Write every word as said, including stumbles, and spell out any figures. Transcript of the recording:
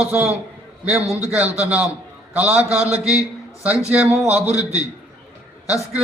కోసం మేము ముందుకు వెళ్తున్నాం. కళాకారులకి సంక్షేమం, అభివృద్ధి. ఎస్.